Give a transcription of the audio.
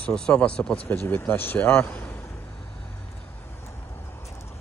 Sowa, Sopocka 19A.